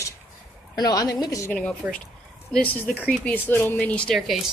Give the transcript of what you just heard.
Or no, I think Lucas is gonna go up first. This is the creepiest little mini staircase.